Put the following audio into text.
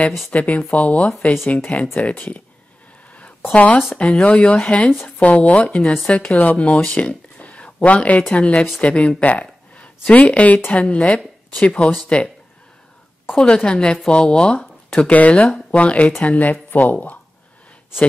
Left stepping forward facing 10:30. Cross and roll your hands forward in a circular motion. 1/8 turn left stepping back. 3/8 turn left triple step. Quarter turn left forward. Together 1/8 turn left forward.